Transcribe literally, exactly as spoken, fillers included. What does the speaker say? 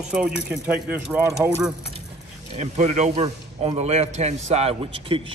Also, you can take this rod holder and put it over on the left-hand side, which kicks